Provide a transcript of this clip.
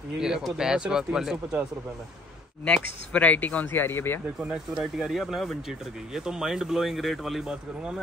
ये आपको दूंगा सिर्फ 350 रुपए में। नेक्स्ट वैरायटी कौन सी आ रही है भैया? देखो नेक्स्ट वैरायटी आ रही है अपना विंडचीटर की। ये तो mind blowing rate वाली बात करूंगा मैं।